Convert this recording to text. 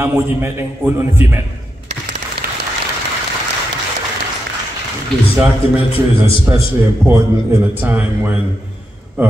Laamuji meɗen ko woni on fii meɗen. This documentary is especially important in a time when